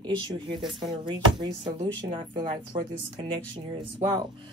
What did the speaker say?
Issue here that's going to reach resolution, I feel like, for this connection here as well.